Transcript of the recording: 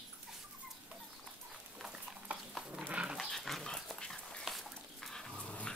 (no speech)